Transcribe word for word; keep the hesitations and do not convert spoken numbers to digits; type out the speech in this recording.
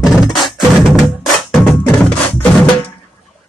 (no speech)